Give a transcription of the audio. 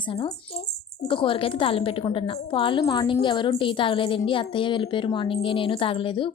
ఇంకా కూరకైతే తాలింపు పెట్టుకుంటున్నా. పాలు మార్నింగ్ ఎవరు టీ తాగలేదండి, అత్తయ్య వెళ్ళిపోయారు మార్నింగే, నేను తాగలేదు.